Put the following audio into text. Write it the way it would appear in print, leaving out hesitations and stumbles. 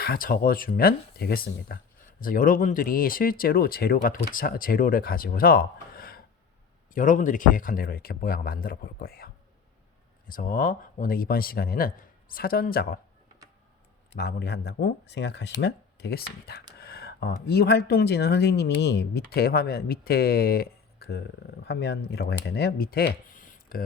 다 적어주면 되겠습니다. 그래서 여러분들이 실제로 재료를 가지고서 여러분들이 계획한 대로 이렇게 모양을 만들어 볼 거예요. 그래서 오늘 이번 시간에는 사전 작업 마무리한다고 생각하시면 되겠습니다. 이 활동지는 선생님이 밑에 그 화면이라고 해야 되나요? 밑에 그